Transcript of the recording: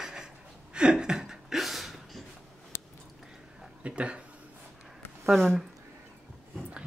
Aitäh. Palun.